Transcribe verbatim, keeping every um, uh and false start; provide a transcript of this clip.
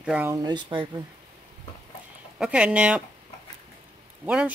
Dry on newspaper. Okay, now, what I'm